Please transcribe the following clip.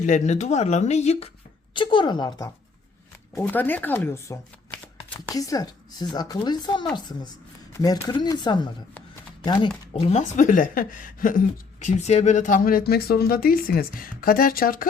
Evlerini, duvarlarını yık. Çık oralardan. Orada ne kalıyorsun? İkizler, siz akıllı insanlarsınız. Merkür'ün insanları. Yani olmaz böyle. Kimseye böyle tahammül etmek zorunda değilsiniz. Kader çarkı.